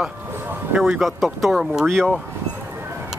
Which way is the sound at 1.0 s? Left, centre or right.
Centre.